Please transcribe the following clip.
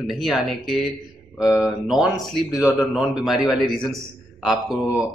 नहीं आने के non sleep disorder, non बीमारी वाले रीजंस आपको।